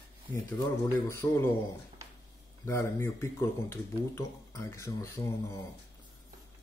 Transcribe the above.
Niente, allora volevo solo dare il mio piccolo contributo, anche se non sono